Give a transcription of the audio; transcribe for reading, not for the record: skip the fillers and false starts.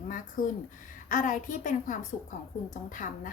มากขึ้น อะไรที่เป็นความสุขของคุณจงทำนะ